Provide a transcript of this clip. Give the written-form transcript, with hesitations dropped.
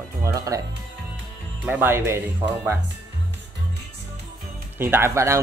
Nói chung là rất là đẹp. Máy bay về thì khỏi ông bà. Hiện tại và đang.